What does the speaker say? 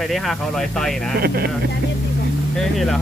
ไปได้หาเขาลอยต้อยนะ เฮ้ยนี่เหรอ